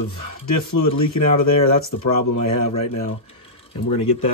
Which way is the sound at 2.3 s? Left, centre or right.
Left.